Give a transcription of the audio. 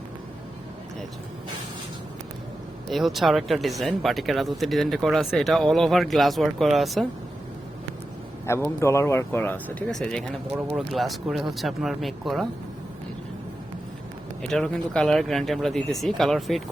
এই হচ্ছে আরো একটা ডিজাইন, বাটিকের আদতে ডিজাইনটা করা আছে। এটা all over glass work করা আছে এবং ডলার ওয়ার্ক করা আছে, ঠিক আছে? যেখানে বড় বড় গ্লাস করে হচ্ছে আপনার মেক করা। এটারও কিন্তু কালার গ্যারান্টি আমরা দিতেছি, কালার ফেড।